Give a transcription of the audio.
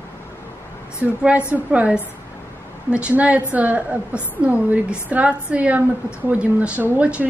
Surprise, surprise. Начинается, ну, регистрация, мы подходим, наша очередь.